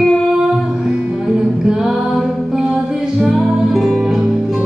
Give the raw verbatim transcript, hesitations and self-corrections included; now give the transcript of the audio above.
A la carpa de Yara.